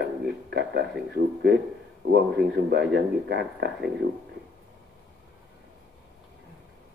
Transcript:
Nggih kathah sing sugih, wong sing sembahyang nggih kathah sing sugih.